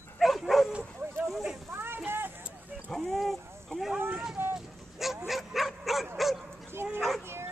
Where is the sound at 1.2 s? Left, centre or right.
Centre.